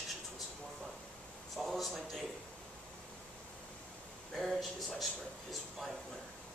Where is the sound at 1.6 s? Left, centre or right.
Centre.